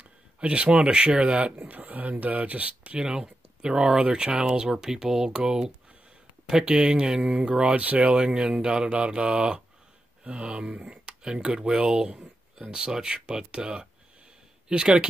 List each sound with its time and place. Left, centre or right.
0.4 s speech: right
1.6 s speech: right
3.0 s speech: right
7.4 s speech: right
8.1 s speech: right